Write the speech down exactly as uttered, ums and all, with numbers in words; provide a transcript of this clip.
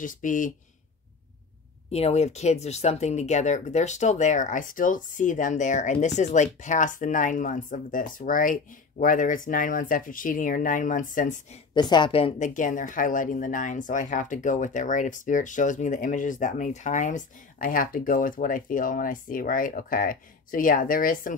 Just be, you know, we have kids or something together. They're still there. I still see them there. And this is like past the nine months of this, right? Whether it's nine months after cheating or nine months since this happened. Again, they're highlighting the nine. So I have to go with it, right? If Spirit shows me the images that many times, I have to go with what I feel and what I see, right? Okay. So yeah, there is some